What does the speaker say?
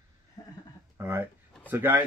All right. So guys,